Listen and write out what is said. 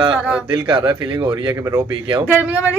दिल कर रहा है, फीलिंग हो रही है कि मैं रो पी के आऊँ। गर्मियों वाली।